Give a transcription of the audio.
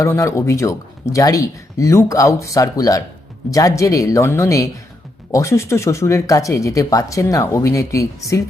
প্রতারণার অভিযোগ, জারি look out circular, যার জেরে লন্ডনে অসুস্থ শ্বশুরের কাছে যেতে পারছেন না অভিনেত্রী শিল্পী।